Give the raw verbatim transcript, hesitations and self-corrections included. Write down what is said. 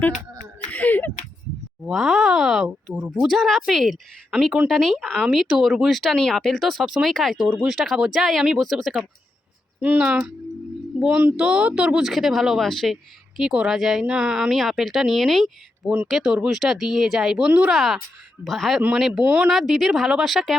Wow, তরমুজ আর apple. আমি কোনটা নেই? আমি তরমুজটা নেই। আপেল তো সবসময় খাই, তরমুজটা খাবো। যাই, আমি বসে বসে খাবো। না, বোন তো তরমুজ খেতে ভালোবাসে, কি করা যায়? না, আমি আপেলটা নিয়ে নেই, বোনকে তরমুজটা দিয়ে যাই। বন্ধুরা, ভাই মানে বোন আর দিদির ভালোবাসা কেমন?